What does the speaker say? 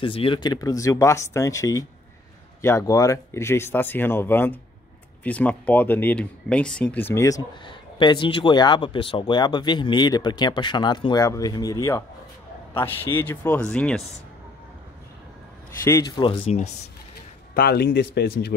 Vocês viram que ele produziu bastante aí. E agora ele já está se renovando. Fiz uma poda nele bem simples mesmo. Pezinho de goiaba, pessoal. Goiaba vermelha, para quem é apaixonado com goiaba vermelha aí, ó. Tá cheio de florzinhas. Cheio de florzinhas. Tá lindo esse pezinho de goiaba.